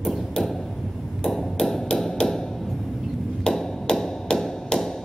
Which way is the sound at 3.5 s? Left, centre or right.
Centre.